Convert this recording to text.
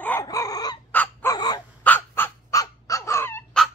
(no speech)